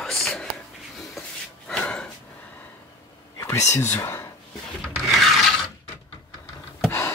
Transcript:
Eu preciso.